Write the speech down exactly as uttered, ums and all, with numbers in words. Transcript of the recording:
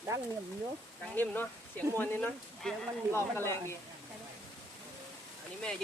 ดังเงียบอยู่ ดังนิ่มเนาะเสียงมวนนี่เนาะ เสียงมัน ลองกันแรงดี อันนี้แม่